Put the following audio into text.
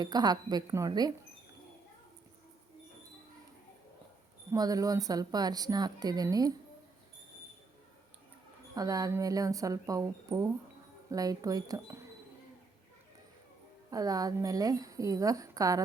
ಹಾಕ್ಬೇಕು ನೋಡಿರಿ. ಮೊದಲು ಒಂದು ಸ್ವಲ್ಪ ಅರಿಶಿನ ಹಾಕ್ತಿದ್ದೀನಿ. ಅದಾದಮೇಲೆ ಒಂದು ಸ್ವಲ್ಪ ಉಪ್ಪು ಲೈಟ್ ಹೋಯ್ತು. ಅದಾದಮೇಲೆ ಈಗ ಖಾರ.